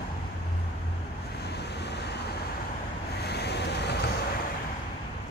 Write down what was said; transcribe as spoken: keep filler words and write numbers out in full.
(no speech)